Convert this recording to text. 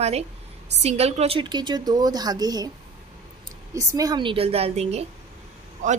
हमारे single crochet के जो दो धागे हैं इसमें हम नीडल डाल देंगे और।